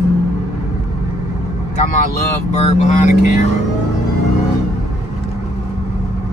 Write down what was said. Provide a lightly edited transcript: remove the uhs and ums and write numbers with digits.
Got my love bird behind the camera.